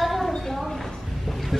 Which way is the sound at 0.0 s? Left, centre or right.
Centre.